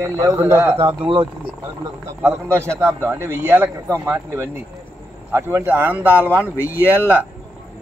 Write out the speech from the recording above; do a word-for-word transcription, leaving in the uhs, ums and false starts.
లేవు కదా. శతాబ్దంలో వచ్చింది. పదకొండవ శతాబ్దం అంటే వెయ్యేళ్ల క్రితం మాటలు ఇవన్నీ. అటువంటి ఆనందాల్వాన్ వెయ్యేళ్ల.